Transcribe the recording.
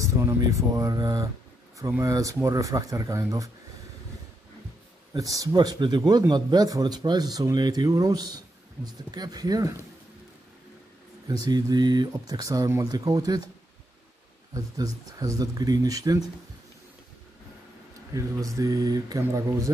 Astronomy for from a small refractor kind of. It works pretty good, not bad for its price. It's only 80 euros. There's the cap here. You can see the optics are multi-coated. It has that greenish tint. Here was the camera goes.